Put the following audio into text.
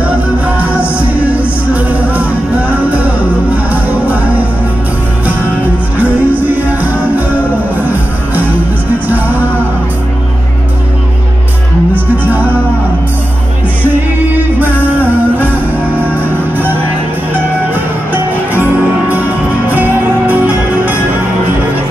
My sister, my love, my wife. It's crazy, I know. This guitar, it saved my life.